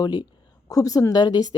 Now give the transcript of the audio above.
खूप सुंदर दिसते.